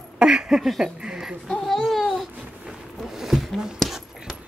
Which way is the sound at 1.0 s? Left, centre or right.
Centre.